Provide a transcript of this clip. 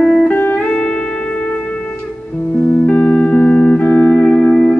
(no speech)